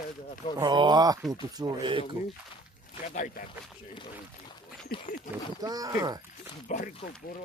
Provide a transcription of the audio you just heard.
O, no to człowieku. Siadaj tak, No to tak. W barku, kurwa.